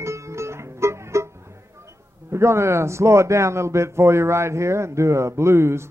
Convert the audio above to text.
We're going to slow it down a little bit for you right here and do a blues.